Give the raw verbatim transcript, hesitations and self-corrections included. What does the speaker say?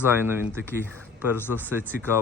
Дизайну він такий, перш за все, цікавий.